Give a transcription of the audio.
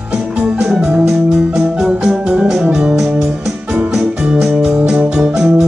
(no speech)